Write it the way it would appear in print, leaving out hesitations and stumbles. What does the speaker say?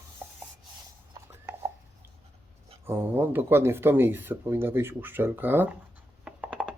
O, dokładnie w to miejsce powinna wejść uszczelka.